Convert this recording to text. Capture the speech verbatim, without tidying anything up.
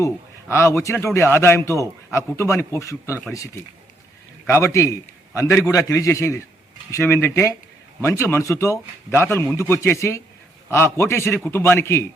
ఆ వచ్చినటువంటి ఆదాయంతో ఆ కుటుంబాన్ని పోషిస్తున్న పరిస్థితి. కాబట్టి అందరికీ కూడా తెలియజేసే విషయం ఏంటంటే, మంచి మనసుతో దాతలు ముందుకొచ్చేసి ఆ కోటేశ్వరి కుటుంబానికి.